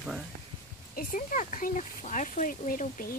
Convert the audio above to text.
Isn't that kind of far for a little baby?